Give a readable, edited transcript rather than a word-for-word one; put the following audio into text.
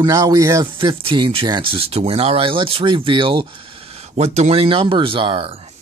Now we have 15 chances to win. All right, let's reveal what the winning numbers are.